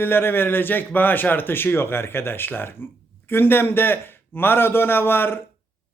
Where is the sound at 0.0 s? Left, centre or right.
Left.